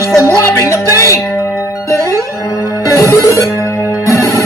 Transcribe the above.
From robbing the bank!